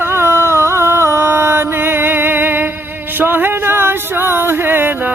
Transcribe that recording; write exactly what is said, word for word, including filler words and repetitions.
সহে না, সহে না।